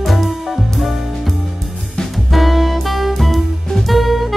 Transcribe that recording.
(no speech)